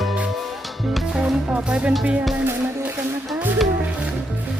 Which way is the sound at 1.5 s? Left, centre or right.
Right.